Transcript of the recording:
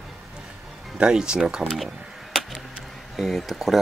第一の関門。これ。